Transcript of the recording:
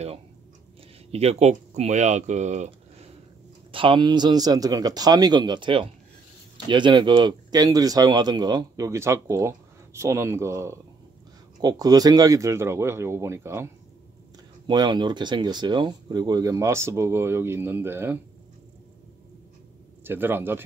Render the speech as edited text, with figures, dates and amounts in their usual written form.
이게 꼭 그 뭐야, 그 탐슨 센터, 그러니까 tommy gun 같아요. 예전에 그 갱들이 사용하던 거 여기 잡고 쏘는 거 꼭 그거 생각이 들더라고요. 요거 보니까 모양은 이렇게 생겼어요. 그리고 여기 모스버그 여기 있는데 제대로 안 잡히.